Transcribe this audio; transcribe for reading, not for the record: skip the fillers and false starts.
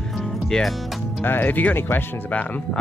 Yeah. If you got any questions about them,